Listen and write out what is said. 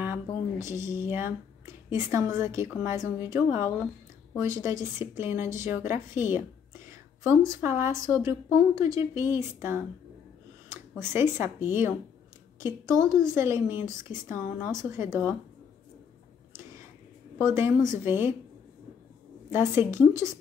Bom dia! Estamos aqui com mais um vídeo aula, hoje da disciplina de Geografia. Vamos falar sobre o ponto de vista. Vocês sabiam que todos os elementos que estão ao nosso redor podemos ver das seguintes